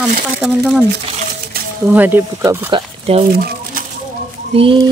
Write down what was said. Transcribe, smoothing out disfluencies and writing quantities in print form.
Sampah teman-teman. Tuh, dia buka-buka daun. Wih.